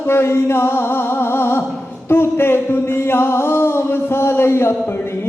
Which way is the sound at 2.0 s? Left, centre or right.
Left.